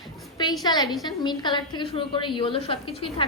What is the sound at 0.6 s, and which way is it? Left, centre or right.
A woman's voice, centre.